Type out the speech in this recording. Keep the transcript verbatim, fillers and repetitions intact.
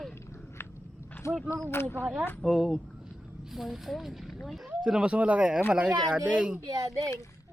Buhay, mabubuhay pa kaya? Oo. Buhay pa yan. Sino mas malaki? Ay, malaki kay Ading. Kay Ading.